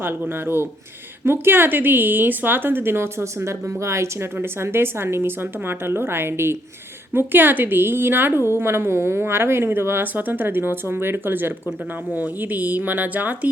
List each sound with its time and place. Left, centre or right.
0.0 s a woman's voice: right